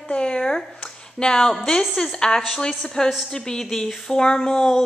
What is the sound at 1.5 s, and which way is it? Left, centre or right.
A woman's voice, centre.